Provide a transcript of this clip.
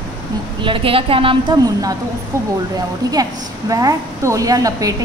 लड़के का क्या नाम था? मुन्ना, तो उसको बोल रहे हैं वो, ठीक है। वह तौलिया लपेटे।